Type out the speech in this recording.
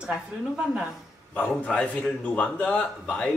Dreiviertel Nuwanda. Warum Dreiviertel Nuwanda? Weil